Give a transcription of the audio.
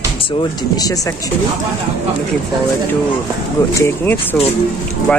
So delicious actually. Looking forward to taking it. So.